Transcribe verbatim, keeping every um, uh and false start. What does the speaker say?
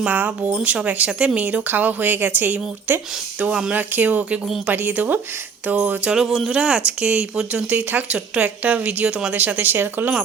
মা বোন সব একসাথে, মেয়েরও খাওয়া হয়ে গেছে এই মুহূর্তে, তো আমরা খেয়েও ওকে ঘুম পাড়িয়ে দেবো। তো চলো বন্ধুরা, আজকে এই পর্যন্তই থাক, ছোট্ট একটা ভিডিও তোমাদের সাথে শেয়ার করলাম।